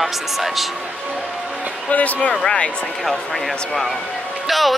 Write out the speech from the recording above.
And such. Well, there's more rides in California as well. No,